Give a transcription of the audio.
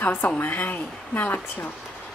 เขาส่งมาให้ น่ารักเชียว